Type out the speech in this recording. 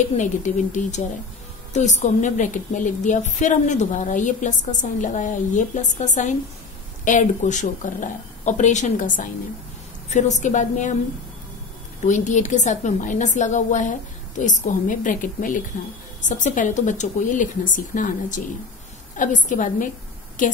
एक negative integer है, तो इसको हमने ब्रैकेट में लिख दिया। फिर हमने दोबारा ये प्लस का साइन लगाया, ये प्लस का साइन ऐड को शो कर रहा है, ऑपरेशन का साइन है। फिर उसके बाद में हम 28 के साथ में माइनस लगा हुआ है, तो इसको हमें ब्रैकेट में लिखना है। सबसे पहले तो बच्चों को ये लिखना सीखना आना चाहिए। अब इसके बाद में।